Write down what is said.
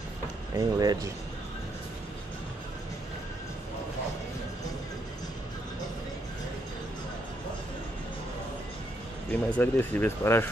Em LED. Bem mais agressivo esse para-choque.